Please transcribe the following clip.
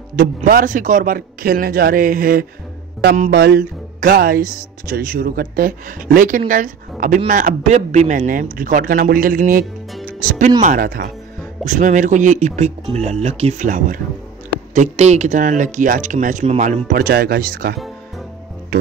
दोबारा से एक और बार खेलने जा रहे हैं रंबल गाइस। तो चलिए शुरू करते हैं। लेकिन गाइस अभी मैंने रिकॉर्ड करना भूल गया, लेकिन एक स्पिन मारा था उसमें मेरे को ये इपिक मिला, लकी फ्लावर। देखते हैं कितना लकी आज के मैच में मालूम पड़ जाएगा इसका। तो।